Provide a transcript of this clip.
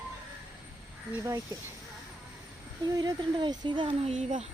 ഈവായ്ക്ക്. അയ്യോ, 22 വയസ്സ്. ഇതാണോ ഈവ?